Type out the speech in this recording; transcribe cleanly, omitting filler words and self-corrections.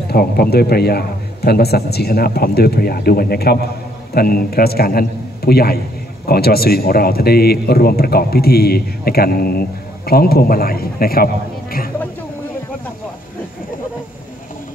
ทองพร้อมด้วยภรรยาท่านวสันต์ศรีคณะพร้อมด้วยภรรยาด้วยนะครับท่านข้าราชการท่านผู้ใหญ่ของจังหวัดสุรินทร์ของเราท่านได้ร่วมประกอบพิธีในการ คล้องพวงมาลัยนะครับ ค่ะ